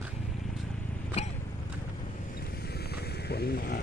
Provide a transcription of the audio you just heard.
ฝนมา